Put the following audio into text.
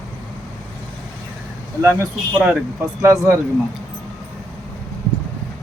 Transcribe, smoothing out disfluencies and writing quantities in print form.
எல்லாமே சூப்பராக இருக்குது, ஃபஸ்ட் கிளாஸாக இருக்குமா.